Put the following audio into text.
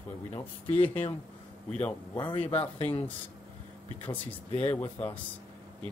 Where we don't fear him, we don't worry about things, because he's there with us.